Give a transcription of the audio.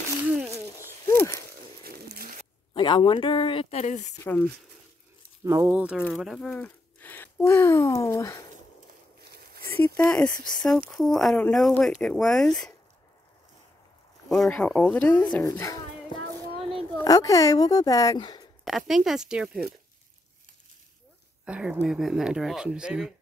Whew. Like, I wonder if that is from mold or whatever. Wow. See, that is so cool. I don't know what it was or how old it is. Or okay, we'll go back. I think that's deer poop. I heard movement in that direction just now.